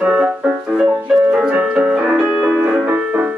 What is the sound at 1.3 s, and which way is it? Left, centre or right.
Music, centre.